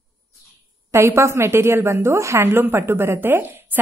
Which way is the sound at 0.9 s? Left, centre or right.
Right.